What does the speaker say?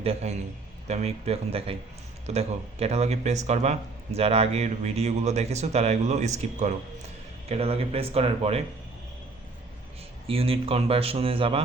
দেখাইনি, তো আমি একটু এখন দেখাই। তো দেখো, ক্যাটালগে প্রেস করবা। যারা আগের ভিডিওগুলো দেখেছো তারা এগুলো স্কিপ করো। ক্যাটালগে প্রেস করার পরে ইউনিট কনভার্সনে যাবা।